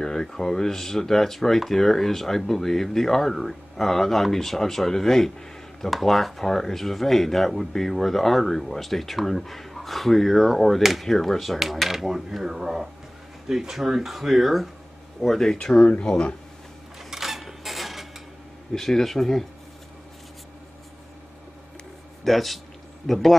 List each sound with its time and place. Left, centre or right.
0.0 s speech: centre
15.2 s speech: centre
15.5 s speech: left
17.0 s a sound: centre
18.7 s speech: centre
22.2 s a man's voice: centre